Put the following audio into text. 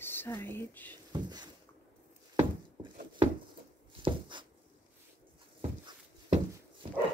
Sage.